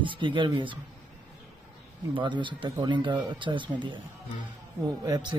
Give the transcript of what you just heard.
Speaker भी है इसमें, बात भी हो सकता है, कॉलिंग का अच्छा इसमें दिया है। वो ऐप से।